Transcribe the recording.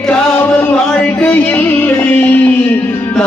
காவல் வாழ்க்கை இல்லை.